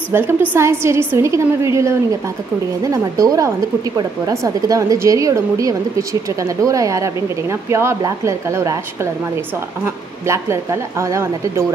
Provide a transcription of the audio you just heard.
Welcome to science Jerry. So இன்றைக்கி நம்ம வீடியோவில் நீங்கள் பார்க்கக்கூடியது நம்ம டோரா வந்து குட்டி போட போகிறோம். ஸோ அதுக்கு தான் வந்து ஜெரியோட முடியை வந்து பிச்சிட்டு இருக்கு. அந்த டோரா யார் அப்படின்னு கேட்டிங்கன்னா பியூர் பிளாக்ல இருக்கால ஒரு ஆஷ் கலர் மாதிரி. ஸோ பிளாக்ல இருக்கால அவள் தான் வந்துட்டு டோரா.